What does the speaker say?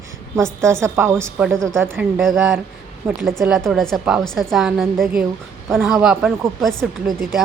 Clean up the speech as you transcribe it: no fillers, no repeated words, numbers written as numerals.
मस्त असा पाऊस पडत होता थंडगार. म्हटलं चला थोडासा पावसाचा आनंद घेऊ, पण हवा पण खूपच सुटली होती. त्या.